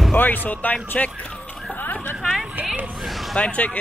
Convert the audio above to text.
Okay, so time check. The time is? Time check.